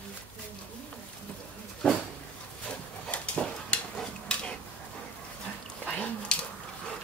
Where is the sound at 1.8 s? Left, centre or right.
Centre.